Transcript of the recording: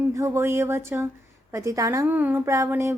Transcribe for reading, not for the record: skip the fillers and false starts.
সিন্ধুভ্য চ পতিতানাং পাবনে।